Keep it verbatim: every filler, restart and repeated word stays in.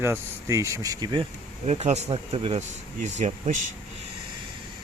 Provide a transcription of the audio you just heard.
Biraz değişmiş gibi ve kasnakta biraz iz yapmış.